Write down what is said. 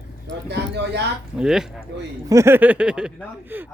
จอจานยอยักษ์ เย้ จุย พี่น้อง